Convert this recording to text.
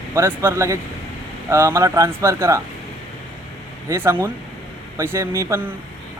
परस्पर लगेच मला ट्रान्सफर करा हे सांगून पैसे मी पण.